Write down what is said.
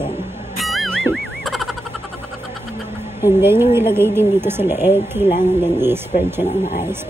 And then, yung nilagay din dito sa leeg, kailangan din i-spread siya ng maayos.